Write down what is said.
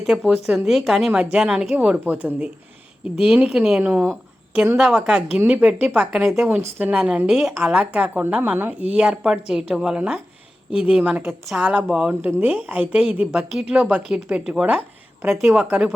అయితే పూస్తుంది, కానీ మధ్యాహ్నానికి ఓడిపోతుంది. దీనికి నేను కింద ఒక గిన్నె పెట్టి పక్కనైతే ఉంచుతున్నానండి. అలా కాకుండా మనం ఈ ఏర్పాటు చేయటం వలన ఇది మనకి చాలా బాగుంటుంది. అయితే ఇది బకెట్లో బకెట్ పెట్టి కూడా ప్రతి ఒక్కరు.